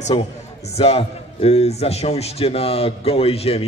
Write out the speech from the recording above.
Są zasiąście na gołej ziemi.